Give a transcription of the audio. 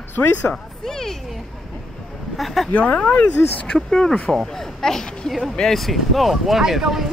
Suíça? Sì. Your eyes is too beautiful. Thank you. May I see? No, one minute.